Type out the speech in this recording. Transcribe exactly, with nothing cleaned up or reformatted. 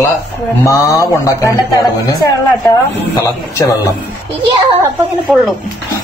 മാവ് ഉണ്ടാക്കാൻ വേണ്ടി പോവാണ്. തിളച്ച വെള്ളം. അപ്പൊ ഇങ്ങനെ പൊള്ളും.